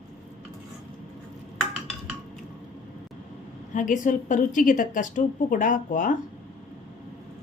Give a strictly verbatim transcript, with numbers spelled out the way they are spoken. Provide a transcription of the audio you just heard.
ಹಾಗೆ ಸ್ವಲ್ಪ ರುಚಿಗೆ ತಕ್ಕಷ್ಟು ಉಪ್ಪು ಕೂಡ ಹಾಕುವ.